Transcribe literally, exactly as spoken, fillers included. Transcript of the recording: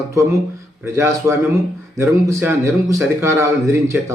తత్వము, ప్రజాస్వామ్యము, నిరంకుశ నిరంకుశ అధికారాలను ఎదిరించే.